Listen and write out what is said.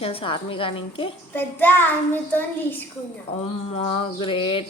Army కానీ ఇంకే పెద్ద ఆర్మీతో తీసుకున్నా. అమ్మా, గ్రేట్.